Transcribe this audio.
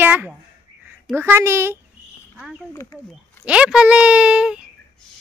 গোসানী এইফালে।